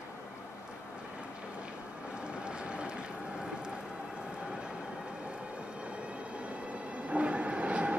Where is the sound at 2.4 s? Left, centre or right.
Centre.